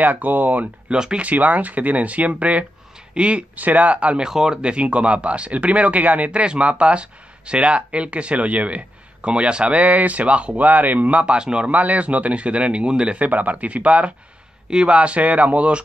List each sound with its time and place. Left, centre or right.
0.0 s speech: right
0.8 s speech: centre
1.2 s speech: right
4.2 s speech: centre
4.6 s speech: right
11.7 s speech: right
13.3 s speech: right